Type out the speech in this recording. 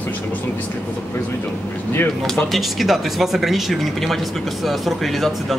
Потому что он 10 лет назад произведен. То есть где, ну, фактически да, то есть вас ограничили, вы не понимаете, сколько срок реализации данного.